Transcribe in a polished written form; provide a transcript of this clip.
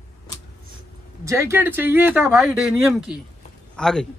Jacket चाहिए था भाई डेनियम की, आ गई।